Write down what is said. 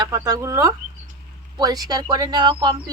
পাতাগুলো পরিষ্কার করে নেওয়া কমপ্লিট।